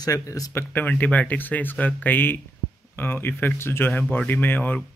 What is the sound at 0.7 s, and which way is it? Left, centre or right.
Speech, left.